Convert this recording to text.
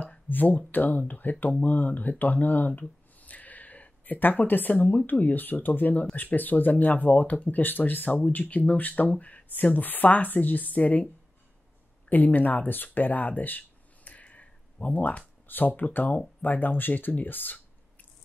voltando, retomando, retornando. Está acontecendo muito isso. Eu estou vendo as pessoas à minha volta com questões de saúde que não estão sendo fáceis de serem eliminadas, superadas. Vamos lá, só Plutão vai dar um jeito nisso.